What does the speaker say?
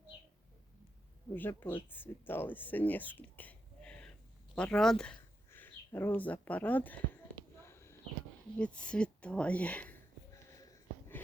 Вже поцвіталися нескільки. Парад, роза парад відцвітає.